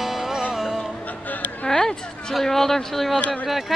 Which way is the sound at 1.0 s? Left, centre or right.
Left.